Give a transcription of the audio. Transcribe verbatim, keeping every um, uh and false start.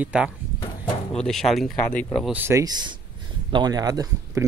Tá? Eu vou deixar linkado aí pra vocês. Dá uma olhada.